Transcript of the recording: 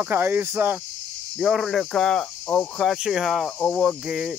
Kaisa, byoruleka okachiha owogi.